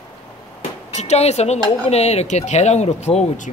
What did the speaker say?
직장에서는 오븐에 이렇게 대량으로 구워오지요.